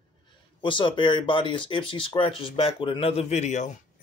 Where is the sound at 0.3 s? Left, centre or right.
Centre.